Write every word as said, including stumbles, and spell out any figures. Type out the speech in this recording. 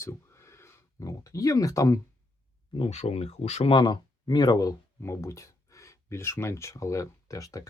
От. Є в них там, ну що в них, у Shimano Miravel, мабуть, більш-менш, але теж така.